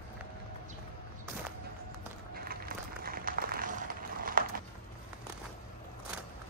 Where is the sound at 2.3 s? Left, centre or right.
Right.